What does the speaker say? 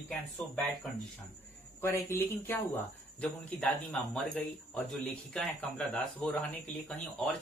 Became so bad condition. कह रहे कि लेकिन क्या हुआ जब उनकी दादी माँ मर गई और जो लेखिका है कमला दास वो रहने के लिए कहीं और।